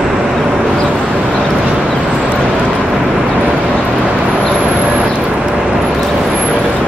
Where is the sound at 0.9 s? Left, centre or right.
Right.